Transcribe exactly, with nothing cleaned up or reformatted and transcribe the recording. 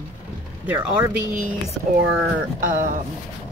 Their R Vs or um,